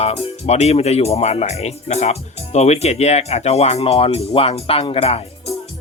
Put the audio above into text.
Body มันจะอยู่ประมาณไหนนะครับ ตัว wastegate แยกอาจจะวางนอนหรือวางตั้งก็ได้